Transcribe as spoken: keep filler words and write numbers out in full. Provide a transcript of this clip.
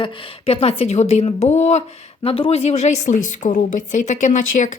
п'ятнадцять годин, бо на дорозі вже й слизько робиться. І таке, наче як.